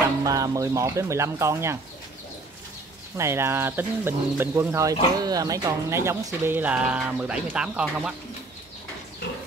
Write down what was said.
Tầm 11 đến 15 con nha. Cái này là tính bình quân thôi chứ mấy con nái giống CB là 17 18 con không á.